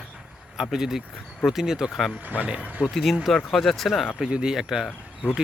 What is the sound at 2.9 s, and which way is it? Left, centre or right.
Speech, centre.